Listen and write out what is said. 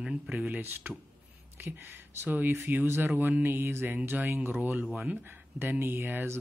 And privilege 2. Okay, so if user 1 is enjoying role 1, then he has